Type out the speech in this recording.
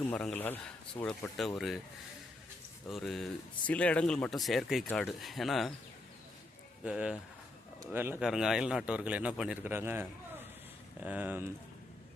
மரங்களால் சூழப்பட்ட ஒரு ஒரு சில இடங்கள் மட்டும் செயற்கை காடு. ஏன்னா வெள்ளைக்காரங்க அயல் நாட்டவர்கள் என்ன பண்ணியிருக்கிறாங்க,